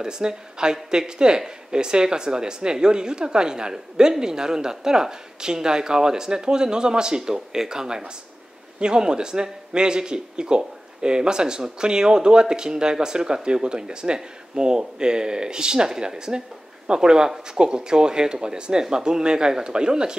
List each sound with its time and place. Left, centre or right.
0.0 s a man's voice: centre